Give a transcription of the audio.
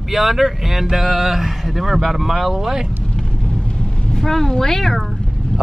Yonder, and then we're about a mile away. From where?